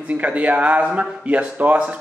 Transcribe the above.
Desencadeia a asma e as tosses.